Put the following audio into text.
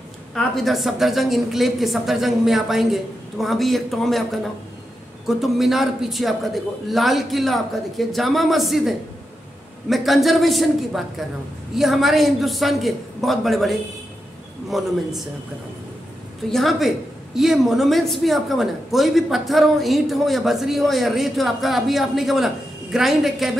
आप इधर सफदरजंग इनक्लेव के सफदरजंग में आप आएंगे तो वहाँ भी एक टॉम है आपका नाम, कुतुब मीनार पीछे आपका देखो, लाल किला आपका देखिए, जामा मस्जिद है। मैं कंजर्वेशन की बात कर रहा हूँ, ये हमारे हिंदुस्तान के बहुत बड़े बड़े मोनूमेंट्स हैं आपका नाम। तो यहाँ पे ये मोनूमेंट्स भी आपका बना, कोई भी पत्थर हो, ईंट हो या बजरी हो या रेत हो आपका। अभी आपने क्या बोला, ग्राइंड।